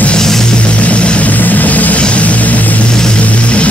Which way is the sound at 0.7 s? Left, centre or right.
Left.